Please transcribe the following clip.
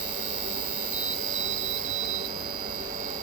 (no speech)